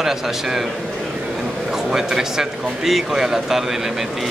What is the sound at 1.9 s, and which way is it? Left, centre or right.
Speech, centre.